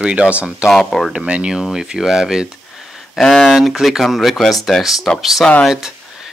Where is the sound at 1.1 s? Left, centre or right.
Right.